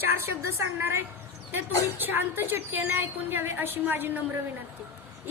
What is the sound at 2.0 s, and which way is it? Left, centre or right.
A woman's voice, right.